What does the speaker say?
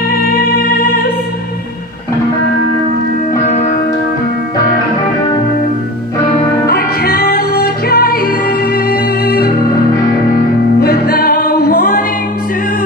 I can't look at you without wanting to.